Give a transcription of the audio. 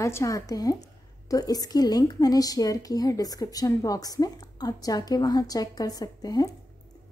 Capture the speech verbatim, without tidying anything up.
चाहते हैं तो इसकी लिंक मैंने शेयर की है डिस्क्रिप्शन बॉक्स में, आप जाके वहां चेक कर सकते हैं।